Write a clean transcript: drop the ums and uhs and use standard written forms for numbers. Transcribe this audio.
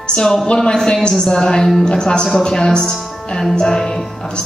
So one of my things is that I'm a classical pianist, and I obviously